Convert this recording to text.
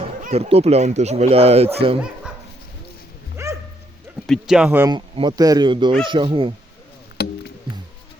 Картопля вон теж валяється. Підтягуємо матерію до очагу.